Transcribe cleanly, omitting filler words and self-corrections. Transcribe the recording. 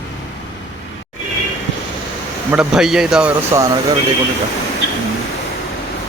നമ്മുടെ ഭയ്യ ഇതാ ഓരോ സാധനങ്ങളൊക്കെ റെഡി ആയിക്കൊണ്ടിരിക്കുക.